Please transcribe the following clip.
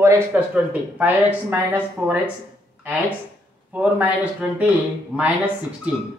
4x plus 20, 5x minus 4x, x, 4 minus 20 minus 16.